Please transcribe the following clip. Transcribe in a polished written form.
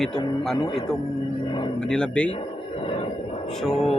Itong Manila Bay. So